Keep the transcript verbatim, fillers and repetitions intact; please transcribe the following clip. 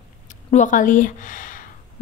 Dua kali.